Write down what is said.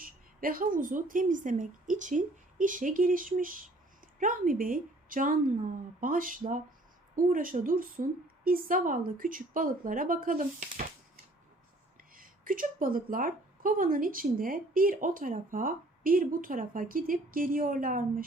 Ve havuzu temizlemek için işe girişmiş. Rahmi Bey canla başla uğraşa dursun, biz zavallı küçük balıklara bakalım. Küçük balıklar kovanın içinde bir o tarafa bir bu tarafa gidip geliyorlarmış.